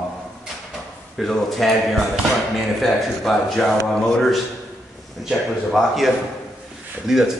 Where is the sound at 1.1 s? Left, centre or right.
Centre.